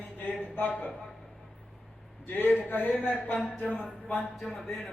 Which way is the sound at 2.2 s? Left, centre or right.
Left.